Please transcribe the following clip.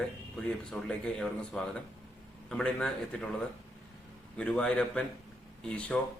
പുതിയ എപ്പിസോഡിലേക്ക് ഏവർക്കും സ്വാഗതം. നമ്മളിന്ന് എത്തിയിട്ടുള്ളത് ഗുരുവായൂരപ്പൻ ഈശോ.